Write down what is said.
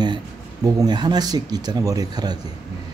모공에 하나씩 있잖아, 머리카락이.